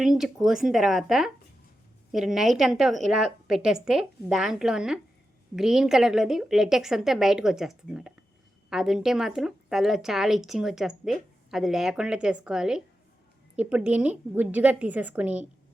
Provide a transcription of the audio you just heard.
నుంచి కోసిన తర్వాత మీరు నైట్ అంతా ఇలా పెట్టేస్తే దాంట్లో ఉన్న గ్రీన్ కలర్లోది లెటెక్స్ అంతా బయటకు వచ్చేస్తుంది అన్నమాట. అది ఉంటే మాత్రం తలలో చాలా ఇచ్చింగ్ వచ్చేస్తుంది. అది లేకుండా చేసుకోవాలి. ఇప్పుడు దీన్ని గుజ్జుగా తీసేసుకుని.